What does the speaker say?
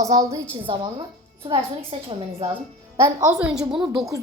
Azaldığı için zamanla Supersonic seçmemeniz lazım. Ben az önce bunu 9